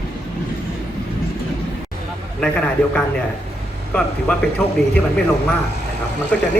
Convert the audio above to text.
ในขณะเดียวกันเนี่ย ก็ถือว่าเป็นโชคดีที่มันไม่ลงมากนะครับ มันก็จะ